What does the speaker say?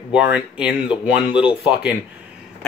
weren't in the one little fucking.